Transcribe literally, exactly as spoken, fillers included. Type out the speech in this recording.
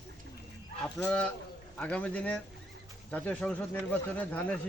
আপনারা আগামী দিনে জাতীয় সংসদ নির্বাচনে ধানের।